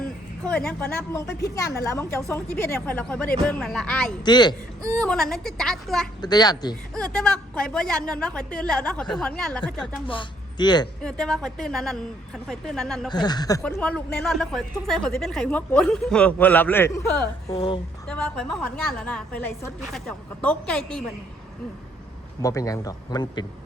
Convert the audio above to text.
เขาเอิ้นหยังก่อนนะมองไปพิดงานนั่นล่ะมองเจ้าส่ง GPS ให้ข่อยละข่อยบ่ได้เบิ่งนั่นล่ะอ้าย ตี เออมองนั่นนั่นจะจ้าตัว เป็นตาย่านตี เออแต่ว่าข่อยบ่ยันนั่นว่าข่อยตื่นแล้วนะข่อยไปหอนงานแล้วเขาเจ้าจังบอก ตี เออแต่ว่าข่อยตื่นนั้นนั่นคันข่อยตื่นนั้นนั่นแล้วข่อย คนหัวลุกแน่นอนแล้วข่อยสงสัยข่อยสิเป็นไข้หัวโกน บ่หลับเลย เออ โอ้ แต่ว่าข่อยมาหอนงานแล้วนะข่อยไลฟ์สดอยู่เขาเจ้าก็ตกใจตีเหมือน บ่เป็นหยังดอกมันเป็น